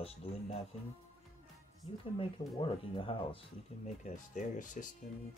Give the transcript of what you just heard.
Doing nothing, you can make it work in your house. You can make a stereo system.